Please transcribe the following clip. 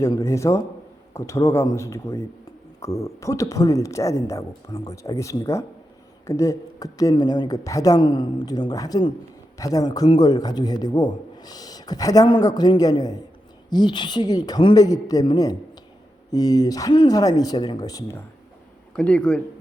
정도로 해서 그 돌아가면서 그 포트폴리오를 짜야 된다고 보는 거죠. 알겠습니까? 근데 그때는 뭐냐면 그 배당 주는 걸 하든 배당을 근거를 가지고 해야 되고 그 배당만 갖고 되는 게 아니에요. 이 주식이 경매기 때문에 이 사는 사람이 있어야 되는 것입니다. 근데 그